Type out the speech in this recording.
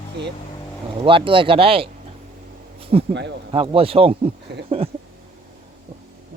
เขต วัดด้วยก็ได้ ไว้บ่ครับ หากบ่ส่ง